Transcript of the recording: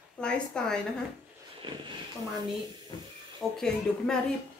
ไลฟ์สไตล์นะคะ ประมาณนี้ โอเค เดี๋ยวคุณแม่รีบ